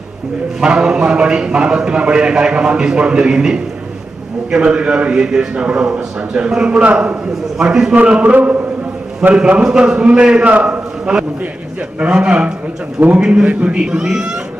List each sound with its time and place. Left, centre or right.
0.6 s a man's voice: centre
7.5 s speech: centre
7.9 s a man's voice: right
12.0 s a man's voice: right